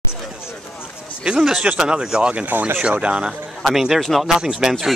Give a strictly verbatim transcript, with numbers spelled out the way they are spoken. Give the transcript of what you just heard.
Isn't this just another dog and pony show, Donna? I mean, there's no nothing's been through.